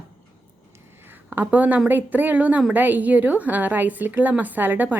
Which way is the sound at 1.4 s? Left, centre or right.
Right.